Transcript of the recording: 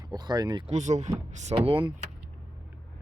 Охайний кузов, салон.